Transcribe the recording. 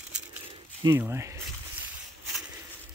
Anyway.